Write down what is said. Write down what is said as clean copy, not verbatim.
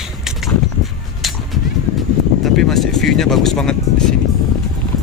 Tapi masih view-nya bagus banget di sini.